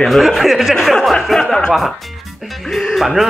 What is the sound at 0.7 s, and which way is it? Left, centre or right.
Speech, centre.